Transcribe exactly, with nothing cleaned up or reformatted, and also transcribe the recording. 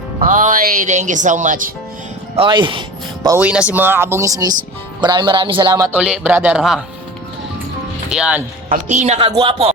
Okay, thank you so much. Okay, pauwi na si mga kabungis-ngis. Maraming maraming salamat uli, brother, ha. Yan, ang pinakagwapo.